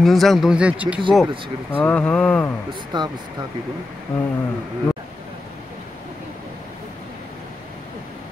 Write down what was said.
동영상 찍히고. 그렇지, 그렇지. 아하. 그 stop이고. 어.